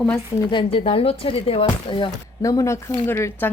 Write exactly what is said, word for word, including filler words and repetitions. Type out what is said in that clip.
고맙습니다. 이제 난로철이 되어 왔어요. 너무나 큰 거를 장.